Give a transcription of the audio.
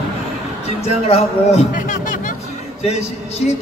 긴장을 하고 제 신입.